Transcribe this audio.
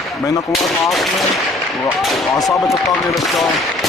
بين قوات العاصمة وعصابة الطاغية بشار.